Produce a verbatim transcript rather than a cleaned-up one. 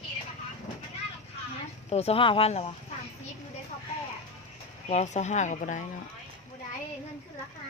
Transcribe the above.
โตสห้าพันแล้ววะ สามสิบอยู่ได้สแปด ว่าสห้าก็บ่ได้เนาะ บ่ได้เงินขึ้นราคา.